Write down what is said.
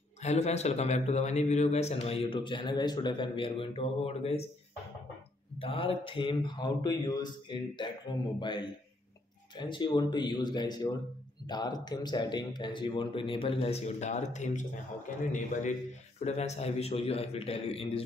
Hello friends, welcome back to the money video guys and my YouTube channel guys. Today friends we are going to talk about guys dark theme, how to use in Tecno Mobile. Friends, you want to use guys your dark theme setting. Friends, you want to enable guys your dark theme, so how can you enable it? Today friends I will show you, I will tell you in this.